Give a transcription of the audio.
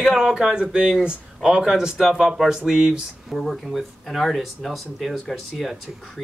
We got all kinds of things, all kinds of stuff up our sleeves. We're working with an artist, Nelson Dedos Garcia, to create.